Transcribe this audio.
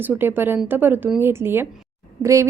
सुटेपर्यंत परतून घेतली आहे. ग्रेव्ही.